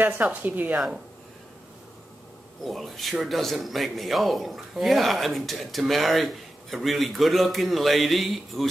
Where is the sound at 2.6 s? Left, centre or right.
Centre.